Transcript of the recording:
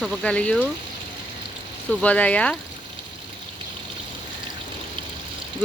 శుభగలియు, Shubhodaya.